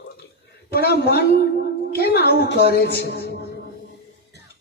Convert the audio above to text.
પણ આ મન કેમ આવું કરે છે?